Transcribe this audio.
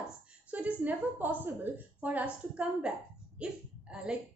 So it is never possible for us to come back. If like